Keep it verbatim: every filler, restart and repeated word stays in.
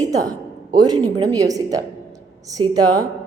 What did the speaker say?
சீதா ஒரு நிமிடம் யோசித்தாள். சீதா.